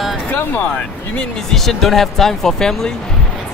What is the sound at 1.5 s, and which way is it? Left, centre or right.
Speech, centre.